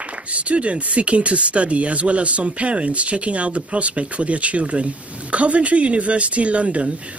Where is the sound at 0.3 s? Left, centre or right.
Right.